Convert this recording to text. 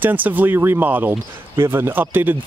Extensively remodeled. We have an updated